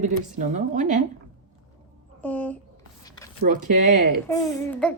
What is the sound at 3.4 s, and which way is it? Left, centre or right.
Speech, right.